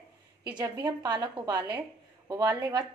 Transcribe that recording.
कि जब भी हम पालक उबालें, उबालने के बाद।